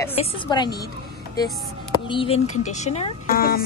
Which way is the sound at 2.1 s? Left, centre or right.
Centre.